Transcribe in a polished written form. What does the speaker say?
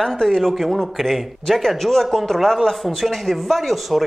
De lo que uno cree, ya que ayuda a controlar las funciones de varios órganos.